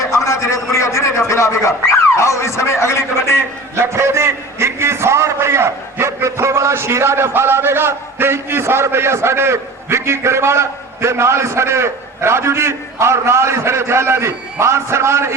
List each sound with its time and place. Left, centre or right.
0.1 s a sound: left
2.2 s a man's voice: left
3.9 s a man's voice: right